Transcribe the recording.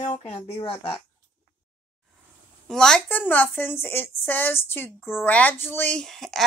Milk, and I'll be right back. Like the muffins, it says to gradually